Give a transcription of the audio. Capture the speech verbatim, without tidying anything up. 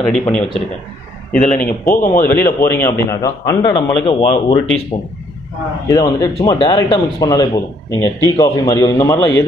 Ready பண்ணி வச்சுருக்கேன். இதில் நீங்கள் போகும்போது வெளியில் போகிறீங்க அப்படின்னாக்கா ஹண்ட்ரட் எம்எலுக்கு ஒரு டீஸ்பூன் இதை வந்துட்டு சும்மா டேரெக்டாக மிக்ஸ் பண்ணாலே போதும். நீங்கள் டீ காஃபி மாதிரியோ இந்த மாதிரிலாம் எது.